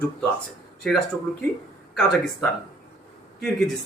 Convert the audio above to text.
যুক্ত আছে। সেই রাষ্ট্রগুলো কি? কাজাকিস্তান, কিরগিজিস্তান।